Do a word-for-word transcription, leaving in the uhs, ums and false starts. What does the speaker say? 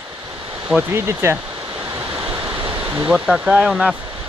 Вот видите? И вот такая у нас.